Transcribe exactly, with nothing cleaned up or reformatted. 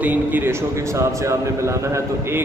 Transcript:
तीन की रेशो के हिसाब से आपने मिलाना है। तो एक।